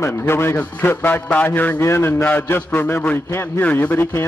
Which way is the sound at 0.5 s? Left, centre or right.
Left.